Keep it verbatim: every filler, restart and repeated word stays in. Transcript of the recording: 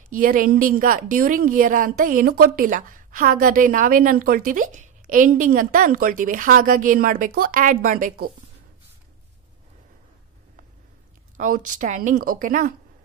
Year ಎಂಡಿಂಗ, during ಇಯರ ಅಂತ ಏನು ಕೊಟ್ಟಿಲ್ಲ. ಹಾಗಾದ್ರೆ ನಾವೇನ್ ಅನ್ಕೊಳ್ತೀವಿ? ಎಂಡಿಂಗ್ ಅಂತ ಅನ್ಕೊಳ್ತೀವಿ. ಹಾಗಾಗಿ ಏನ್ ಮಾಡಬೇಕು? ಆಡ್ ಮಾಡಬೇಕು ಔಟ್ಸ್ಟ್ಯಾಂಡಿಂಗ್, ಓಕೆನಾ?